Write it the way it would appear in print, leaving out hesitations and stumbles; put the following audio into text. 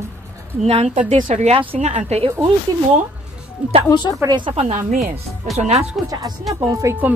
Nan ta desaroyá asina, anto e último ta un sorpresa pa nan mes. Pasobra nan a skucha asina bon fe.